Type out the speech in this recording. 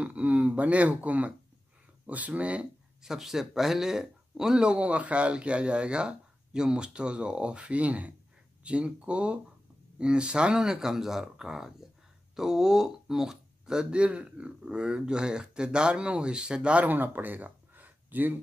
बने हुकूमत, उसमें सबसे पहले उन लोगों का ख्याल किया जाएगा जो मुस्तज़अफ़ीन हैं, जिनको इंसानों ने कमज़ोर करा दिया। तो वो मुक़्तदिर जो है इक़्तिदार में वो हिस्सेदार होना पड़ेगा। जिन।